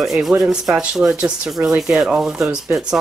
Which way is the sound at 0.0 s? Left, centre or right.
Centre.